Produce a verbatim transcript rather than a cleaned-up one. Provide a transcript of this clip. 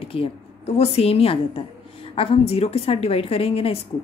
किया तो वो सेम ही आ जाता है। अब हम ज़ीरो के साथ डिवाइड करेंगे ना इसको।